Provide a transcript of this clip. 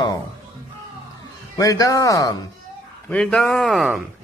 Well done. Well done.